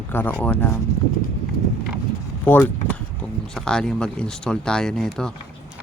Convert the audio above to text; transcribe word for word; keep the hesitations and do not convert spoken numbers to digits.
Magkaroon ng fault kung sakaling mag-install tayo nito.